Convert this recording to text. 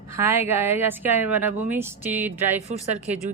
Hi guys, আজকে আমি বানাবো মিষ্টি ড্রাই ফ্রুটস আর খেজুর।